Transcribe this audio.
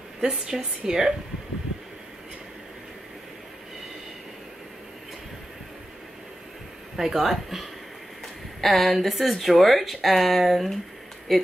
This dress here I got, and this is George, and it